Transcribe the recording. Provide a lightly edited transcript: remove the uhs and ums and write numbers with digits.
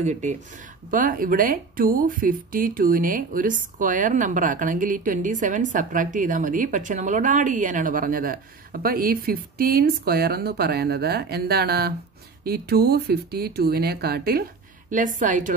കിട്ടി. അപ്പോൾ ഇവിടെ 252-നെ ഒരു സ്ക്വയർ നമ്പർ ആക്കണമെങ്കിൽ ഈ 27 സബ്ട്രാക്ട് ചെയ്താൽ മതി. പക്ഷെ നമ്മളോട് ആഡ് ചെയ്യാനാണ് പറഞ്ഞത്. അപ്പോൾ ഈ 15 സ്ക്വയർ എന്ന് പറയുന്നത് എന്താണ്? ഈ 252-നെക്കാട്ടിൽ ലെസ് ആയിട്ടുള്ള.